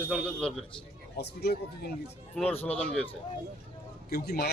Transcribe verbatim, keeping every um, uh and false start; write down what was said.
জনকে উদ্ধার করেছি। হসপিটালে কতজন গেছে? পনেরো ষোলো জন গিয়েছে। কেউ কি মারা?